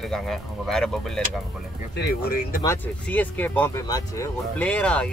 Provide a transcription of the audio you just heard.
இருக்காங்க, அவங்க வேற பபுள்ல இருக்காங்க போல இருக்கு. சரி, ஒரு இந்த match CSK Bombay match ஒரு பிளேயரா.